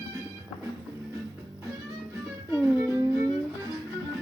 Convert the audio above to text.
(no speech)